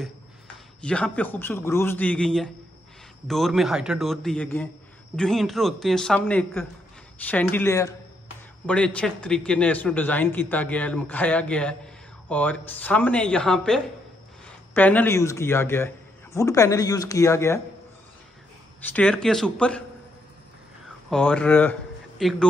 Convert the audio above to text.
यहाँ पे खूबसूरत ग्रूव्स दी गई हैं, डोर में हाइटर डोर दिए गए हैं। जो ही इंटर होते हैं सामने एक शैंडलियर बड़े अच्छे तरीके ने इसमें डिज़ाइन किया गया है, लमकाया गया है। और सामने यहाँ पे पैनल यूज़ किया गया है, would panel use किया गया है। स्टेयर केस ऊपर और एक डोर।